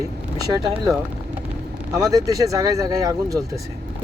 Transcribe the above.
বিষয়টা হলো, আমাদের দেশে জায়গায় জায়গায় আগুন জ্বলতেছে।